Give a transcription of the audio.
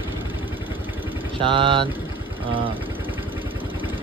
શાંત. હા.